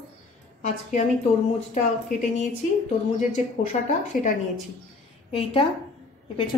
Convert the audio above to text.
আজকে আমি তরমুজটা কেটে নিয়েছি, তরমুজের যে খোসাটা সেটা নিয়েছি। এইটা পেছন।